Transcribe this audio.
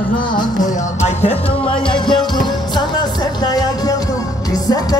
Koyan. Ay dedim ay geldim, sana sevdaya geldim. Rize'de.